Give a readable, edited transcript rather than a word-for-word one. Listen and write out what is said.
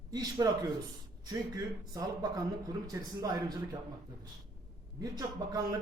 İş bırakıyoruz. Çünkü Sağlık Bakanlığı kurum içerisinde ayrımcılık yapmaktadır. Birçok bakanlık.